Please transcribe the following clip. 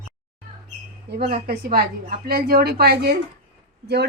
हे बघा कशी भाजी आपल्याला जेवढी पाहिजे जेवढी.